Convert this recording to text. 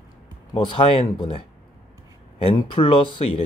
뭐 4n분의 n 플러스 1의.